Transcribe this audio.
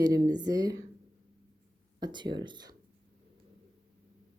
Yerimizi atıyoruz.